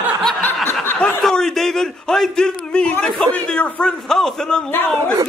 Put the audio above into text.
I'm sorry, David. I didn't mean to come into your friend's house and unload.